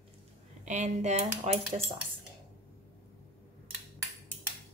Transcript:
And the oyster sauce.